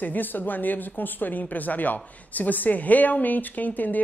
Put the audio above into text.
Serviços aduaneiros e consultoria empresarial. Se você realmente quer entender